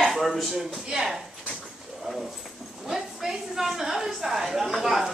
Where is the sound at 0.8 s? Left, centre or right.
Centre.